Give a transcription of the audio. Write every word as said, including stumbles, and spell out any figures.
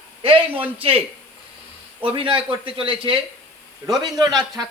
এই মঞ্চে অভিনয় করতে চলেছে রবীন্দ্রনাথ ঠাকুর।